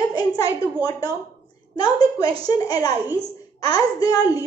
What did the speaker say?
Inside the water. Now the question arises, as they are